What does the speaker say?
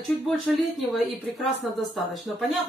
Чуть больше летнего и прекрасно достаточно. Понятно?